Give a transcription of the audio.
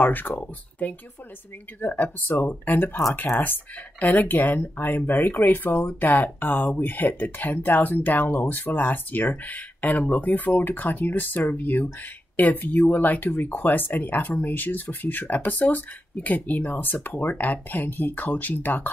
Large goals. Thank you for listening to the episode and the podcast. And again, I am very grateful that we hit the 10,000 downloads for last year, and I'm looking forward to continue to serve you. If you would like to request any affirmations for future episodes, you can email support@panhecoaching.com.